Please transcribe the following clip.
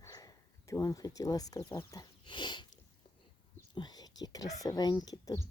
Піон хотіла сказати. Ой, які красивенькі тут.